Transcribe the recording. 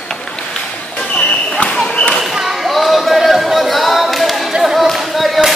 All right, everyone, I'm gonna need your help to tidy up.